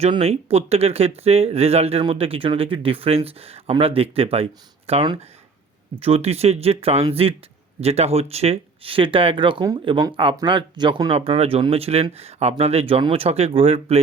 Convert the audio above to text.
জন্যই প্রত্যেকের ক্ষেত্রে রেজাল্টের মধ্যে কিছু না কিছু ডিফারেন্স আমরা দেখতে পাই। কারণ জ্যোতিষের যে ট্রানজিট যেটা হচ্ছে সেটা একরকম, এবং আপনার যখন আপনারা জন্মেছিলেন আপনাদের জন্মছকে গ্রহের।